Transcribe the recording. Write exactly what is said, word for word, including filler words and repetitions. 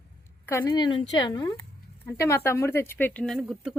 కానీ నేను ఉంచాను. అంటే మా తమ్ముడు తెచ్చిపెట్టిండని గుర్తుకు.